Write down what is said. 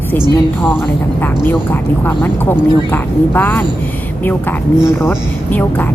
สินเงินทองอะไรต่างๆ มีโอกาสมีความมั่นคง มีโอกาสมีบ้าน มีโอกาสมีรถ มีโอกาส